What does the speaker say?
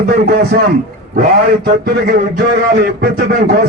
కోసం, వారి తొత్తులకి ఉద్యోగాలు ఇప్పించడం కోసం.